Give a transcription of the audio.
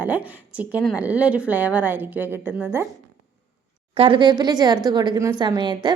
ചിക്കന് നല്ലൊരു ഫ്ലേവറായിരിക്കും കിട്ടുന്നത്. കറിവേപ്പില ചേർത്ത് കൊടുക്കുന്ന സമയത്ത്.